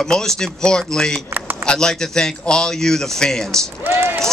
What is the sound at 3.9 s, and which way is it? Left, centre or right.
Speech, right.